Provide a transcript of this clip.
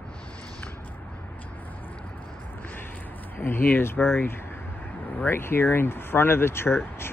And he is buried right here in front of the church.